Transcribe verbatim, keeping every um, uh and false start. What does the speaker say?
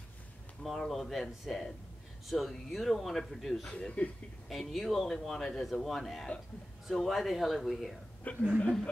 Marlowe then said, so you don't want to produce it, and you only want it as a one act, so why the hell are we here?